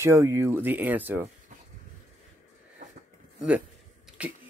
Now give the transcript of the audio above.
Show you the answer.